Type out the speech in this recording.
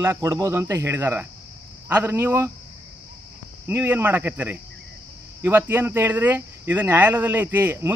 ಕೊಡ್ಬೋದು ಅಂತ ಹೇಳಿದಾರ. ಆದ್ರೆ ನೀವು ಏನು ಮಾಡಕತ್ತೀರಿ? ಇವತ್ತೇನಂತ ಹೇಳಿದ್ರಿ? ಇದು ನ್ಯಾಯಾಲಯದಲ್ಲಿ ಐತಿ.